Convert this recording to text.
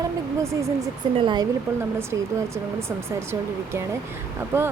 Big boss season 6-ന്റെ ലൈവിൽ ഇപ്പോൾ നമ്മുടെ ശ്രീതു അർച്ചനും കൂടി സംസാരിച്ചുകൊണ്ടിരിക്കുകയാണ്. അപ്പോൾ